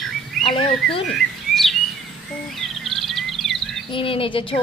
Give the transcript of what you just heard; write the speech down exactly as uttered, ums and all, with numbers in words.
เอาเร็วขึ้น นี่นี่นี่จะโช